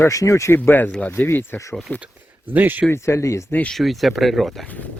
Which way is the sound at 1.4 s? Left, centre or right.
Left.